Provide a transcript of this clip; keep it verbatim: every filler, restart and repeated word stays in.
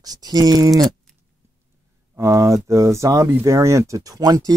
sixteen, uh, the zombie variant to twenty.